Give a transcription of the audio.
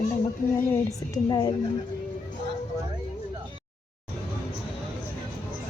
അപ്പം ഞാൻ മേടിച്ചിട്ടുണ്ടായിരുന്നു.